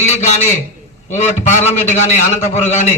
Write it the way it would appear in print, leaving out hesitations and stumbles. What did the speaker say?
ఢిల్లీ కానీ, ఇంకోటి పార్లమెంట్ కానీ, అనంతపురం కానీ.